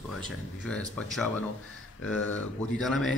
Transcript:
Stupefacenti, cioè spacciavano quotidianamente.